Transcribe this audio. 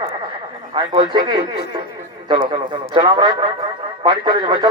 আমি বলছি কি, চলো চলো আমরা বাড়ি চলে যাবো, চলো।